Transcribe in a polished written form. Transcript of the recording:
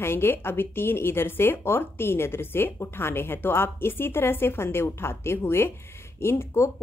उठाएंगे। अभी 3 इधर से और 3 इधर से उठाने हैं। तो आप इसी तरह से फंदे उठाते हुए इनको।